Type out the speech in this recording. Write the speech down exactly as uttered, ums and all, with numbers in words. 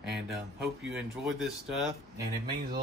And um, hope you enjoyed this stuff, and it means a